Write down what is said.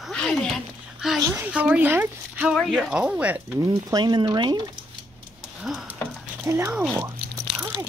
Hi, Dad. Hi. How are you? How are you? You're all wet. You playing in the rain? Hello. Hi.